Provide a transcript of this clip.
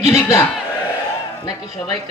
ঠিক না? নাকি সবাই?